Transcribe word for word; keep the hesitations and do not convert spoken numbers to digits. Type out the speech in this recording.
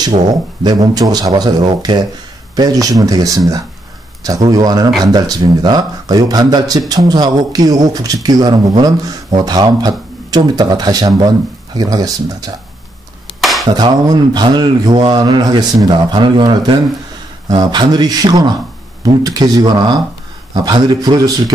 내 몸쪽으로 잡아서 이렇게 빼주시면 되겠습니다. 자, 그리고 요 안에는 반달집입니다. 그러니까 요 반달집 청소하고 끼우고 북집 끼우고 하는 부분은 어 다음 파 좀 이따가 다시 한번 하기로 하겠습니다. 자, 자, 다음은 바늘 교환을 하겠습니다. 바늘 교환할 땐 아, 바늘이 휘거나 뭉툭해지거나 아, 바늘이 부러졌을